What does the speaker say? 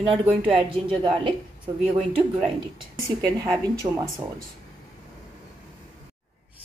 We're not going to add ginger garlic, so we are going to grind it. This you can have in chomasa also.